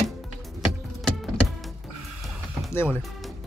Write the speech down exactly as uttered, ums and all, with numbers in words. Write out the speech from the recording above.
Démosle.